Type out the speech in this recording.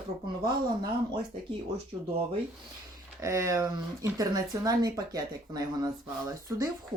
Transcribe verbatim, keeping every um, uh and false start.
Пропонувала нам ось такий ось чудовий е, інтернаціональний пакет, як вона його назвала. Сюди входить.